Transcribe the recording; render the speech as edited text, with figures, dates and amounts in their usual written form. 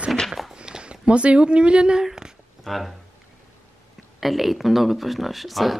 Mos e i hup 1 milion euro. Hajde. E lejtë më ndoket për shnosh. Se.